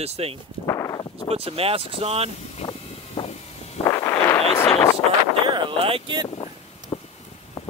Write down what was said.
This thing. Let's put some masks on. Nice little start there. I like it.